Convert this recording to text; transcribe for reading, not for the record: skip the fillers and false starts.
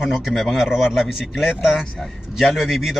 Que me van a robar la bicicleta. Exacto. Ya lo he vivido.